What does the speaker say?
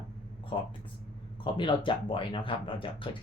ขอบ ขอบนี้เราจับบ่อยนะครับ เราจะ